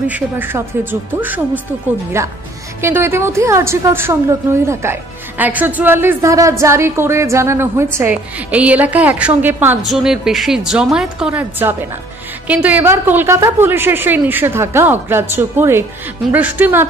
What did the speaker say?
পরিষেবার সাথে যুক্ত সমস্ত কর্মীরা। কিন্তু ইতিমধ্যে আরজিকর সংলগ্ন এলাকায় 144 ধারা জারি করে জানানো হয়েছে এই এলাকায় একসঙ্গে 5 জনের বেশি জমায়েত করা যাবে না। কিন্তু এবার কলকাতা পুলিশের সেই নিষেধাজ্ঞা অগ্রাহ্য করে বৃষ্টি।